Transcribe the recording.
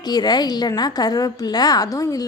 கீரை இல்லைன்னா கருவேப்பிலை, அதுவும் இல்லை.